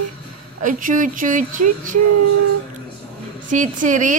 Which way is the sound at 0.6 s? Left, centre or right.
Right.